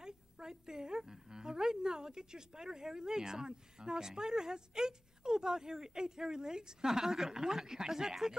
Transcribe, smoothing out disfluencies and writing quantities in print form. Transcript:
Right there. All right, now I'll get your spider hairy legs on. Now, a spider has eight hairy legs. I'll get one. Does that tickle?